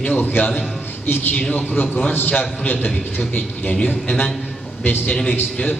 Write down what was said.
Okuyor Ahmet. İlk şiirini okur okumaz çarpılıyor tabii ki, çok etkileniyor. Hemen bestelemek istiyor.